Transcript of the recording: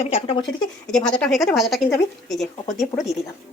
আমি চাটুটা বসিয়ে দিচ্ছি। এই যে ভাজাটা হয়ে গেছে, ভাজাটা কিন্তু আমি এই যে ওপর দিয়ে পুরো দিয়ে দিলাম।